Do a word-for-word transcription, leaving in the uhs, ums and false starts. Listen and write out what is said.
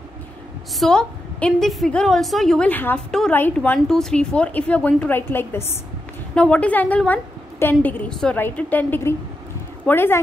So in the figure also you will have to write one, two, three, four if you are going to write like this. Now what is angle one? ten degree. So write it ten degree. What is angle?